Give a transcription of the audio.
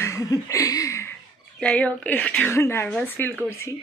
যাই হোক, একটু নার্ভাস ফিল করছি।